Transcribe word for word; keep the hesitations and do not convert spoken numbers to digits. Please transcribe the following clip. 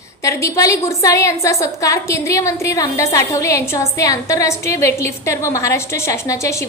तर दीपाली गुरसाळे यांचा सत्कार केंद्रीय मंत्री रामदास आठवले यांच्या हस्ते आंतरराष्ट्रीय वेटलिफ्टर व महाराष्ट्र शासनाच्या.